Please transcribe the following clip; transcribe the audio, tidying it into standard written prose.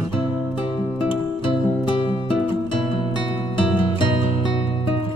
(no speech)